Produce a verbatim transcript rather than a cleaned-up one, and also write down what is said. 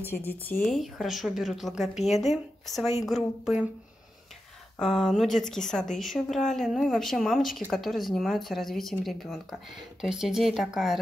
Детей хорошо берут логопеды в свои группы, ну, детские сады еще брали, ну и вообще мамочки, которые занимаются развитием ребенка. То есть идея такая.